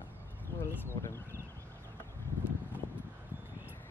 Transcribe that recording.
Well, let's water.